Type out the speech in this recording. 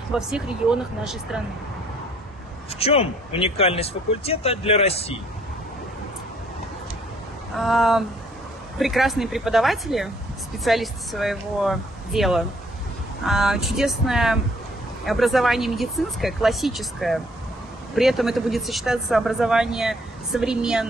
во всех регионах нашей страны. В чем уникальность факультета для России? Прекрасные преподаватели, специалисты своего дела, чудесное образование медицинское, классическое. При этом это будет сочетаться образование современное.